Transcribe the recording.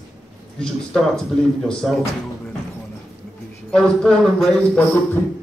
You should start to believe in yourself. I was born and raised by good people.